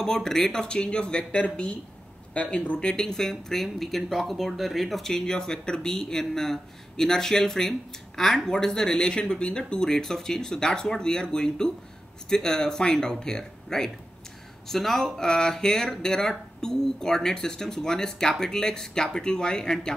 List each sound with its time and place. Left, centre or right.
0.0 s speech: centre
5.1 s speech: centre